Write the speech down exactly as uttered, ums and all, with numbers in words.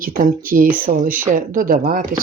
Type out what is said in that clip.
Там тієї соли ще додавати.